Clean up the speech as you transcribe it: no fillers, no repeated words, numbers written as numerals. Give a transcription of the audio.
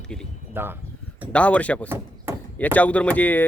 केली? 10. 10 वर्षापासून. याच्या अगोदर म्हणजे?